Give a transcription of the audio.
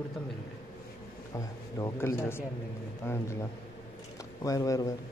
പിടുത്തം വരൂലേ? ആ ലോക്കൽ. ആ, ഉണ്ടല്ലോ. Wire wire wire.